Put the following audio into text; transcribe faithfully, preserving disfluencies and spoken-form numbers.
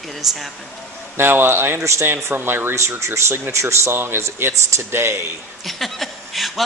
It has happened. Now, uh, I understand from my research your signature song is It's Today. Well,